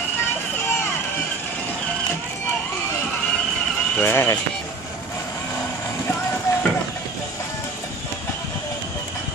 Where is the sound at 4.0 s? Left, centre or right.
Left.